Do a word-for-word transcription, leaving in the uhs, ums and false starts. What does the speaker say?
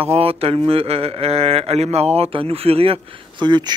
Marrante, elle, me, euh, euh, elle est marrante, elle nous fait rire sur YouTube.